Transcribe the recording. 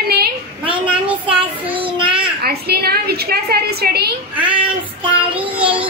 Name? My name is Aslina. Aslina, which class are you studying? I am studying.